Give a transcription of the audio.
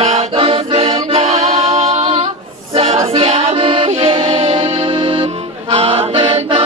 Radosť veľká sa zjavuje a tento